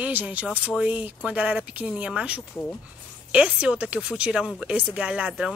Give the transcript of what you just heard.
E, gente, ó, foi quando ela era pequenininha, machucou. Esse outro aqui eu fui tirar esse galho ladrão.